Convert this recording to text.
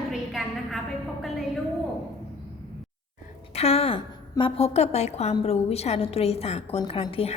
ตรีกันนะคะ ไปพบกันเลยลูก ค่ะ มาพบกับใบความรู้วิชาดนตรีสากลครั้งที่